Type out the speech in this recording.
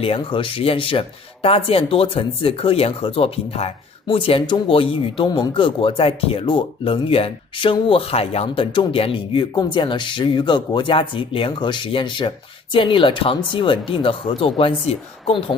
联合实验室，搭建多层次科研合作平台。目前，中国已与东盟各国在铁路、能源、生物、海洋等重点领域共建了10余个国家级联合实验室，建立了长期稳定的合作关系，共同。